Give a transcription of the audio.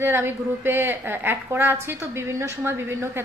আমি গ্রুপে অ্যাড করা আছি, তো বিভিন্ন সময় বিভিন্ন ক্ষেত্রে।